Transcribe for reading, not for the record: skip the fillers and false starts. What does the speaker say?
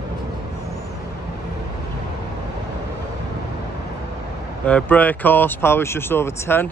Brake horsepower is just over 10.